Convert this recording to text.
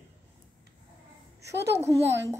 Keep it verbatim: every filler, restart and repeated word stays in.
শুধু ঘুমোয়।